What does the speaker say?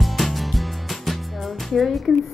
So here you can